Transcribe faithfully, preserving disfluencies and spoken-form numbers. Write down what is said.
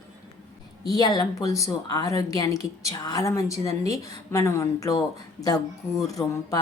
ఈ అల్లం పులుసు ఆరోగ్యానికి చాలా మంచిదండి. మన ఒంట్లో దగ్గు, రొంప.